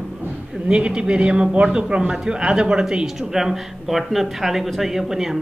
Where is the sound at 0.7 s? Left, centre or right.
Right.